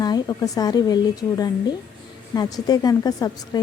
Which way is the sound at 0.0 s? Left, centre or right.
Centre.